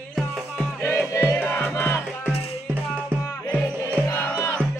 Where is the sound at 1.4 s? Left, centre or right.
Left.